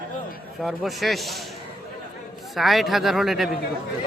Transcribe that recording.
সর্বশেষ 60,000 হলে এটা বিক্রি করতে চাচ্ছে।